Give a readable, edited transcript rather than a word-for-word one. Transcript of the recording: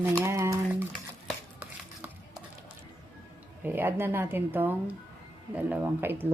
Na yan. Okay, add na natin tong dalawang kaitlog.